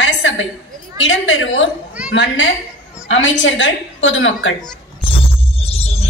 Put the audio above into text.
அரசபை. இடம்பெறுவோர் மன்னர், அமைச்சர்கள், பொதுமக்கள்.